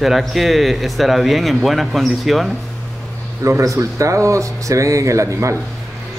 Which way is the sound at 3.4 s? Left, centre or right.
Right.